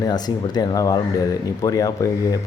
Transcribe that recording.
அசிங்கப்படுத்தி என்னால் வாழ முடியாது. நீ போறியா? போய்.